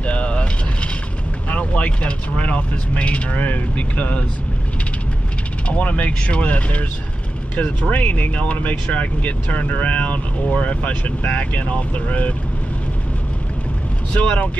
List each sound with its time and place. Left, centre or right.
0.0 s mechanisms: left
1.5 s speech: left
5.7 s speech: left
14.1 s speech: left